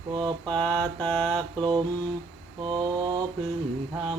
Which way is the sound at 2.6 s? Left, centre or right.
Centre.